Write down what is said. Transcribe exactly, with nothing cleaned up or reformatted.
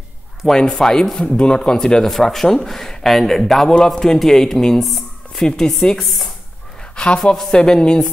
point five, do not consider the fraction, and double of twenty-eight means fifty-six, half of seven means